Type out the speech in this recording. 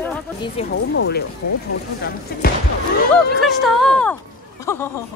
件事好無聊，好普通咁。びっくりした。